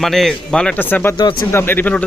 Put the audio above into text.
মানে ভালো একটা চেম্বার দেওয়ার চিন্তা এলিফ্যান্ট রোডে।